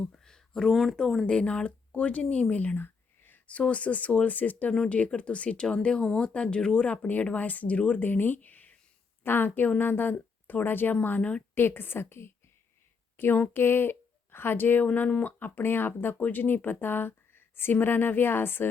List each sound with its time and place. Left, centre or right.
0.3 s a sound: centre
0.9 s speech: centre
1.3 s speech: centre; by 3.5 s left
3.5 s speech: left
11.2 s speech: centre
11.5 s speech: left